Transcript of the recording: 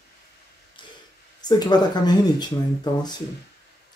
Isso aqui vai atacar minha rinite, né? Então, assim.